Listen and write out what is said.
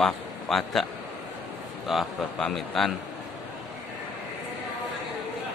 Wada, tawaf berpamitan.